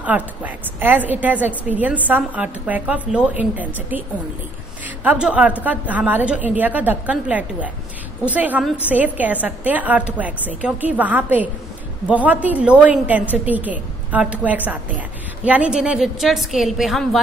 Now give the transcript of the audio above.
Earthquakes as it has experienced some earthquake of low intensity only. अब जो अर्थ का, हमारे जो इंडिया का दक्कन प्लेटू है, उसे हम सेफ कह सकते हैं अर्थक्वेक से, क्योंकि वहां पे बहुत ही लो इंटेंसिटी के अर्थक्वेक्स आते हैं, यानी जिन्हें रिचर्ड स्केल पे हम